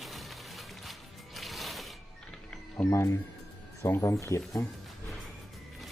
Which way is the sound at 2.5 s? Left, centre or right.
Left.